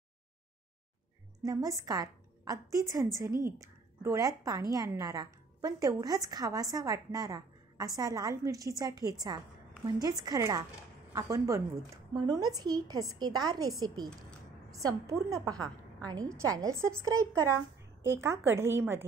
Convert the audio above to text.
नमस्कार. अगदी झणझणीत, डोळ्यात पाणी आणणारा पण तेवढाच खावासा वाटणारा असा लाल मिरचीचा ठेचा म्हणजेच खरडा आपण बनवूत. म्हणूनच ही ठसकेदार रेसिपी संपूर्ण पहा आणि चॅनल सबस्क्राईब करा. एका कढईमध्ये.